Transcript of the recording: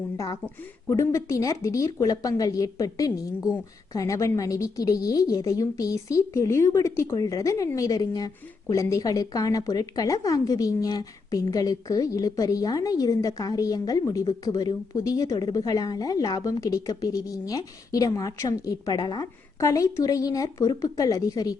உண்டாகும். குடும்பத்தினர் திடீர் குழப்பங்கள் ஏற்பட்டு நீங்கும். கணவன் மனைவிக்கிடையே எதையும் பேசி தெளிவுபடுத்திக் கொள்றது நன்மை தருங்க. குழந்தைகளுக்கான பொருட்களை வாங்குவீங்க. பெண்களுக்கு இழுபறியான இருந்த காரியங்கள் முடிவுக்கு வரும். புதிய தொடர்புகளால லாபம் கிடைக்க பெறுவீங்க. இடமாற்றம் ஏற்படலாம். கலைத்துறையினர் பொறுப்புகள் அதிகரிக்கும்.